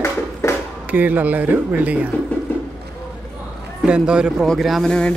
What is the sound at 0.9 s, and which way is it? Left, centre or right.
Speech, right.